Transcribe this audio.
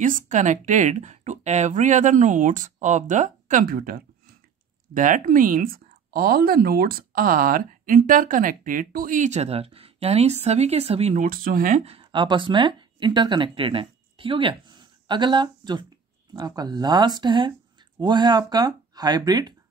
Is connected to every other nodes of the computer. That means all the nodes are interconnected to each other. यानी सभी के सभी nodes जो हैं आपस में इंटरकनेक्टेड हैं। ठीक हो गया। अगला जो आपका लास्ट है वो है आपका हाइब्रिड।